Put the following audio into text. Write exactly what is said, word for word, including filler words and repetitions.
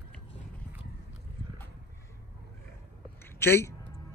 G.